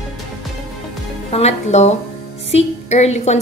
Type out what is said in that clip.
Pangatlo, seek early